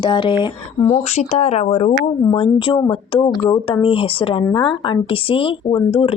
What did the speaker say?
ಮೋಕ್ಷಿತಾರವರು ಮಂಜು ಮತ್ತು ಗೌತಮಿ ಹೆಸರನ್ನ ಅಂಟಿಸಿ ಒಂದು.